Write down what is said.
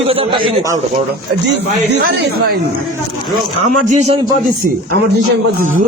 This is mine. আমার জিনিস আমি পা দিচ্ছি, আমার জিনিস আমি পা দিচ্ছি।